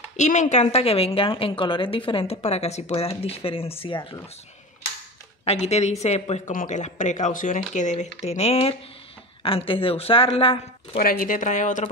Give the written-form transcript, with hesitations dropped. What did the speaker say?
Y me encanta que vengan en colores diferentes para que así puedas diferenciarlos. Aquí te dice pues como que las precauciones que debes tener antes de usarlas. Por aquí te trae otro.